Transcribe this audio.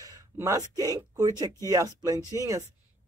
Mas quem curte aqui as plantinhas,